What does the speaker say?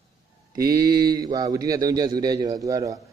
ဒီဟွာဝီတိနဲ့သုံးချက်ဆိုတဲ့ကျတော့သူကတော့။